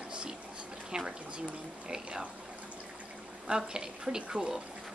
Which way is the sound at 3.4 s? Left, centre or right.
Centre.